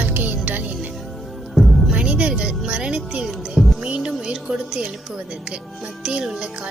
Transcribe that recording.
வாழ்க்கை என்றால் என்ன? மனிதர்கள் மரணத்திலிருந்து மீண்டும் உயிர் கொடுத்து எழுப்புவதற்கு மத்தியில் உள்ள.